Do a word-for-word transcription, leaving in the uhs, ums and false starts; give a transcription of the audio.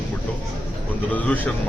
ಅಂದ್ಬಿಟ್ಟು ಒಂದು ರೆಸಲ್ಯೂಷನ್.